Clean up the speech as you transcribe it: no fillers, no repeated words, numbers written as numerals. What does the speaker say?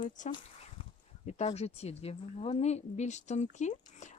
І також ці дві. Вони більш тонкі.